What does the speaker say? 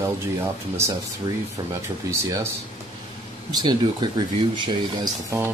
LG Optimus F3 from MetroPCS. I'm just going to do a quick review, show you guys the phone.